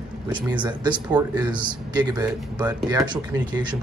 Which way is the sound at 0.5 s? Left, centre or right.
Centre.